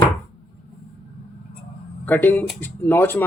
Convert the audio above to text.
Cutting notch.